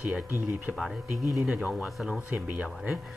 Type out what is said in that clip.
ရဲ့ key လေးဖြစ်ပါတယ်။ဒီ key လေးနဲ့ကျွန်တော်ကစာလုံးဆင်ပေးရပါတယ်။